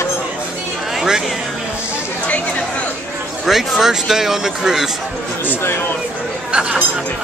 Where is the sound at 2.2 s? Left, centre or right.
Left.